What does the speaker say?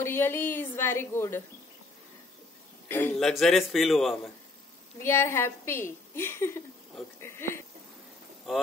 Really is very good. Luxurious feel हुआ हमें। We are happy. Okay.